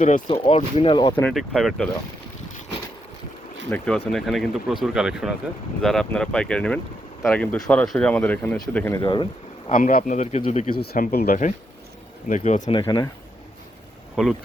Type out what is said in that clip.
হচ্ছে original authentic ফাইবারটা দেওয়া। দেখতে পাচ্ছেন এখানে কিন্তু প্রচুর কালেকশন আছে। যারা আপনারা পাইকারি নেবেন তারা কিন্তু সরাসরি আমাদের এখানে এসে দেখে নিতে পারবেন। আমরা আপনাদেরকে যদি কিছু স্যাম্পল দেখাই, দেখতে পাচ্ছেন এখানে হলুদ।